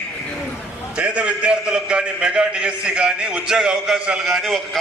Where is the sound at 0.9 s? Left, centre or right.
Centre.